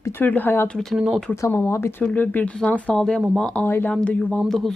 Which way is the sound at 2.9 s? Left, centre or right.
Centre.